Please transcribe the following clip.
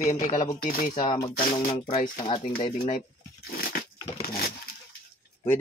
PM kay Kalabog TV sa magtanong ng price ng ating diving knife. Yan. Pwede.